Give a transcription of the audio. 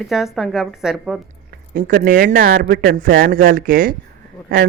చేస్తాం కాబట్టి సరిపోతుంది. ఇంకా నేను ఆరబెట్టాను ఫ్యాన్ గాలికే. అండ్.